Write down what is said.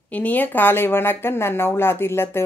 இனிய காலை வணக்கம். நான் நௌலாத் இல்லத்து.